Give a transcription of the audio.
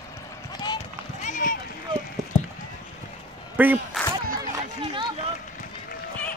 Pim.